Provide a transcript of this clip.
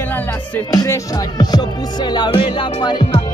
Eran las estrellas y yo puse la vela para imaginar.